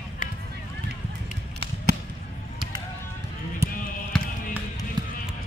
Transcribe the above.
Here we go, Allie, big.